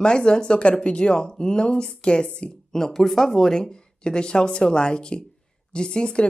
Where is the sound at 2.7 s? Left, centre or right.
Centre.